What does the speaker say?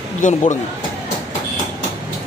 இது ஒன்று போடுங்க.